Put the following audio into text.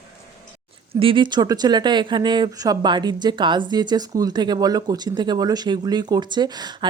দিদির ছোট ছেলেটা এখানে সব বাড়ির যে কাজ দিয়েছে স্কুল থেকে বলো কোচিং থেকে বলো সেগুলোই করছে। আর